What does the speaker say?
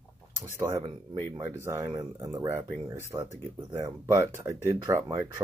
I still haven't made my design and the wrapping. I still have to get with them. But I did drop my